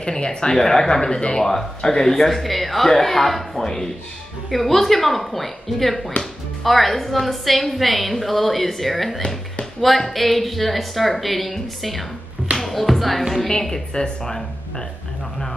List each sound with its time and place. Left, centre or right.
0.1 s speech: left
0.6 s speech: centre
2.2 s a woman's voice: centre
3.6 s speech: centre
4.5 s a woman's voice: centre
13.5 s speech: centre